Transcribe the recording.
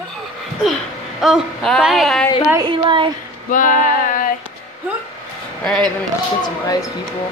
Oh, Hi. Bye. Bye, Eli. Bye. All right, let me just get some ice, people.